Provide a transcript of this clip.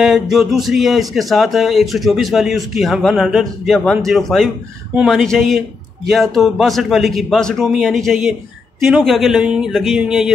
जो दूसरी है इसके साथ है 124 वाली, उसकी 100 या 105 ओम आनी चाहिए, या तो 62 वाली की 62 ओम ही आनी चाहिए। तीनों के आगे लगी हुई हैं। ये।